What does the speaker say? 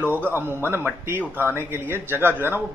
लोग अमूमन मट्टी उठाने के लिए जगह जो है ना वो।